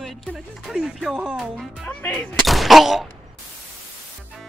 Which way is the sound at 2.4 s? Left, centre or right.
Centre.